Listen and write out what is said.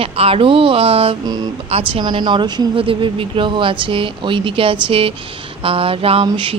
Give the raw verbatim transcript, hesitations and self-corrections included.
আরও আছে, মানে নরসিংহদেবের বিগ্রহ আছে, ওইদিকে আছে রাম।